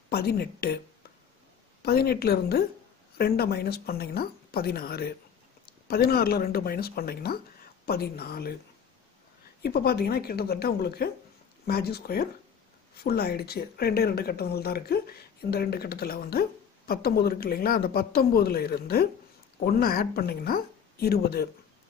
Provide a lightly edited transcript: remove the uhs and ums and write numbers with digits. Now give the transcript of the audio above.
18. 18லேருந்து 2 minus பண்ணிங்கன்னா 16. 16ல் 2 minus பண்ணிங்கன்னா 14. இப்போ பார்த்தீங்கன்னா கிட்டத்தட்ட உங்களுக்கு magic square full ஆகிடுச்சு. ரெண்டே ரெண்டு கட்டங்கள் தான் இருக்குது. இந்த ரெண்டு கட்டத்தில் வந்து 19 இருக்குது இல்லைங்களா? அந்த 19ல் இருந்து 1 ஆட் பண்ணிங்கன்னா 20.